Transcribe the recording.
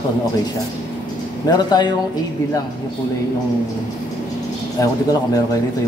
Okay siya. Meron tayong AB lang, yung kulay, yung ay, hindi ko alam kung meron kayo dito.